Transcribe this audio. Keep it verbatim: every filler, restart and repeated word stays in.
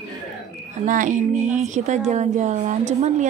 Nah, ini kita jalan-jalan, cuman lihat.